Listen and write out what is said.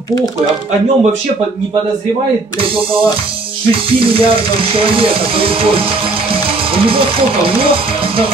Похуй, о нем вообще не подозревает, блядь, около 6 миллиардов человек, а то и больше. У него сколько? У него за